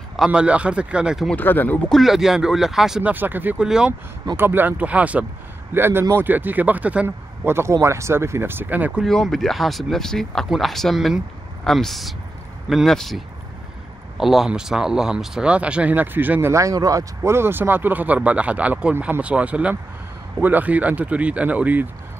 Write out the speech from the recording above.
أما لآخرتك كأنك تموت غدا. وبكل الأديان بيقول لك حاسب نفسك في كل يوم من قبل أن تحاسب، لأن الموت يأتيك بغتة وتقوم على حسابه في نفسك. أنا كل يوم بدي أحاسب نفسي أكون أحسن من أمس من نفسي. اللهم المستعان، اللهم استغاث، عشان هناك في جنة لا عين رأت ولا أذن سمعت ولا خطر بال أحد، على قول محمد صلى الله عليه وسلم. وبالأخير أنت تريد، أنا أريد.